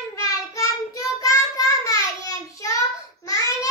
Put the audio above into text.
Welcome to Kaka Mariam Show. My